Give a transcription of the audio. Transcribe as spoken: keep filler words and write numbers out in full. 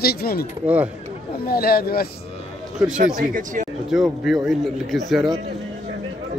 زيتوني. آه مال هذا بس. كل شيء زين. هادو بيوعين الجزارة.